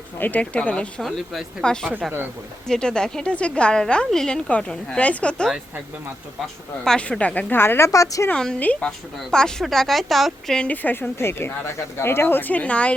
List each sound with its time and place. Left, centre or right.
0.2 s speech: left
1.0 s a woman's voice: centre
6.8 s a woman's voice: centre
7.5 s a woman's voice: left
7.9 s a woman's voice: left
8.5 s speech: centre
9.3 s a woman's voice: centre
10.7 s a woman's voice: left